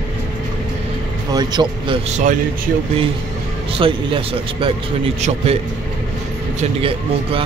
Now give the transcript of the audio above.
If I chop the silage, it'll be slightly less, I expect. When you chop it, you tend to get more grass.